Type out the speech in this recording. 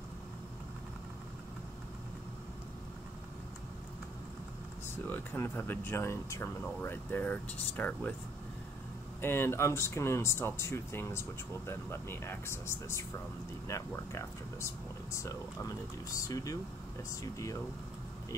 So I kind of have a giant terminal right there to start with. And I'm just going to install two things which will then let me access this from the network after this point. So I'm going to do sudo, sudo,